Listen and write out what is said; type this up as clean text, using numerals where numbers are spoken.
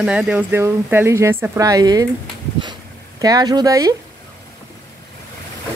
Né? Deus deu inteligência pra ele. Quer ajuda aí?